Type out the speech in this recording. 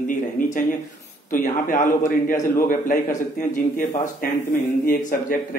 हिंदी रहनी चाहिए। तो यहाँ पे ऑल ओवर इंडिया से लोग अप्लाई कर सकते हैं जिनके पास 10th में हिंदी एक सब्जेक्ट।